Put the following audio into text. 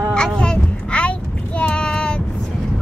I get.